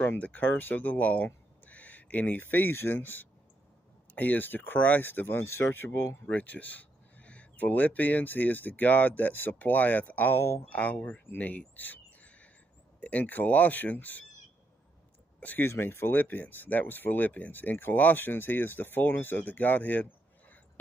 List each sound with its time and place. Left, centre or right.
0.2 s speech: left
6.2 s speech: left
11.2 s a sound: left
13.0 s speech: left
15.6 s speech: left